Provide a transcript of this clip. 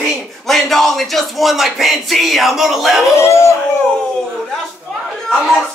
Team, land all in just one like Pangea. I'm on a level. Oh, that's fire. I'm on.